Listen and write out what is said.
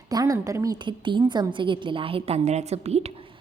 त्यानंतर मी इथे 3 चमचे घेतलेलं आहे तांदळाचं पीठ.